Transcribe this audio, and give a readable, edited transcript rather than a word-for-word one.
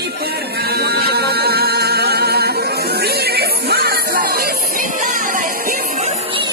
Пора. Без масла, без сметаны, без.